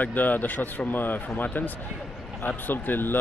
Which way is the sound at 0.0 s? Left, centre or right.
Left.